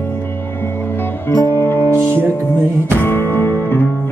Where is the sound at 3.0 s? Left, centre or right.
Left.